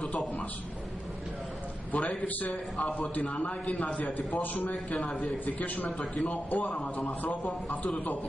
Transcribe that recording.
Του τόπου μας. Προέκυψε από την ανάγκη να διατυπώσουμε και να διεκδικήσουμε το κοινό όραμα των ανθρώπων αυτού του τόπου.